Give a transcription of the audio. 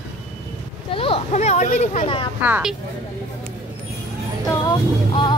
चलो हमें और भी दिखाना है आपको। हाँ। तो।